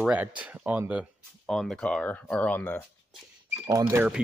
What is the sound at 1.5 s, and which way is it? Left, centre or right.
Speech, centre.